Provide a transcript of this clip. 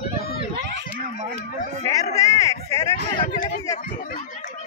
Sir দেখ, sir একদম লাফিয়ে লাফিয়ে যাচ্ছে।